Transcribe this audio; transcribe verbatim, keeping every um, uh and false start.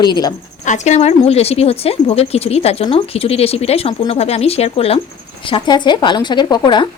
দিলাম। আজকের আমার মূল রেসিপি হচ্ছে ভোগের খিচুড়ি, তার জন্য খিচুড়ি রেসিপিটাই সম্পূর্ণভাবে আমি শেয়ার করলাম। সাথে আছে পালং শাকের পকোড়া।